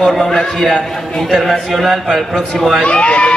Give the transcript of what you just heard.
Forma una gira internacional para el próximo año.